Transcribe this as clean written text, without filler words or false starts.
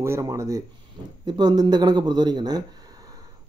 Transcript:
உயரமானது. இப்போ வந்து இந்த கணக்கை பொறுத்த வரைக்கும் என்ன,